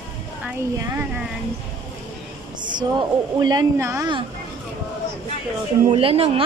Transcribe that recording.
Ayan. So, uulan na. Umulan na nga.